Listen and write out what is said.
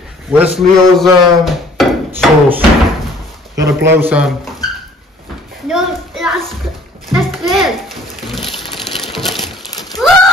Where's Leo's sauce? Gonna blow some. No, that's good.